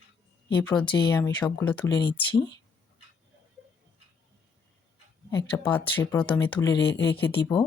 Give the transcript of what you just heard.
এই পর্যায়ে আমি সবগুলো তুলে নিচ্ছি। একটা পাত্রে প্রথমে তুলে রেখে দিব।